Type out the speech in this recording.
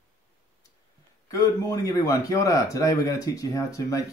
Good morning everyone, kia ora. Today we're going to teach you how to make